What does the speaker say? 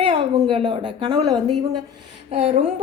அவங்களோட கனவுல வந்து இவங்க ரொம்ப.